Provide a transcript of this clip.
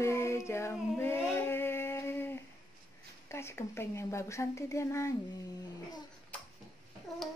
Jambe. Kasih kempeng yang bagus, nanti dia nangis.